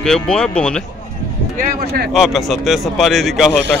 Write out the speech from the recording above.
Porque o bom é bom, né? Ó, pessoal, tem essa parede de garrota.